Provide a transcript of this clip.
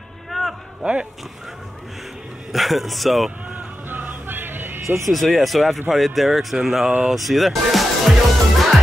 All right. So after party at Derek's, and I'll see you there.